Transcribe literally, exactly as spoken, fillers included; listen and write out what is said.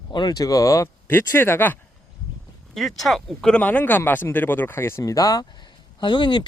오늘 저거 배추에다가 일 차 웃거름하는 거 한번 말씀드려 보도록 하겠습니다. 아, 여기 이제.